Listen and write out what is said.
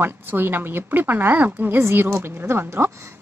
1. So நம்ம எப்படி பண்ணாலும் நமக்கு இங்கே 0 அப்படிங்கிறது வந்துடும்.